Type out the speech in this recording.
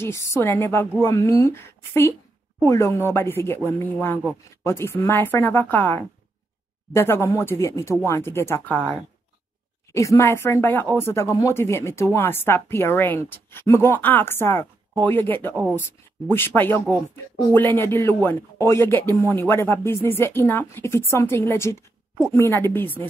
Sonia never grow mi fi pull down nobody fi get weh mi waan go. But if my friend have a car, dat a go motivate mi to want to get a car. If my friend buy a house, dat a go motivate mi to want stop pay rent. Mi go ask her, how yuh get di house? Which part yuh go? Who lend yuh di loan? How yuh get di money? Whatever business yuh inna, if it's something legit, put mi inna di business.